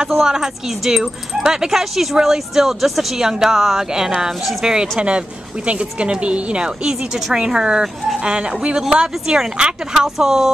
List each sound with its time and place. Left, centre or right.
0.0 s speech: centre
5.7 s a woman's voice: right
8.8 s speech: centre